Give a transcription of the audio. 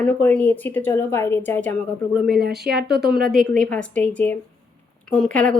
করে নিয়েছি। তো চলো বাইরে যাই, জামা কাপড়গুলো মেলে আসি। আর তো তোমরা দেখলেই ফার্স্টেই যে ওম খেলা।